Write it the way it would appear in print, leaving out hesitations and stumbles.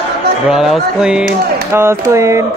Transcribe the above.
Bro, that was clean. That was clean.